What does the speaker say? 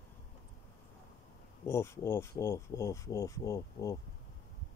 Of of of of of of of.